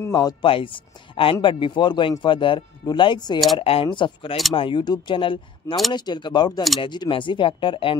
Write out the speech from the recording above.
Mouthpiece. And but before going further, do like, share and subscribe my YouTube channel. Now let's talk about the legitimacy factor and